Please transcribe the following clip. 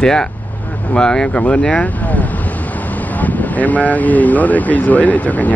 Thế ạ. Vâng, em cảm ơn nhé. Em ghi hình lốt cái cây duỗi này cho cả nhà.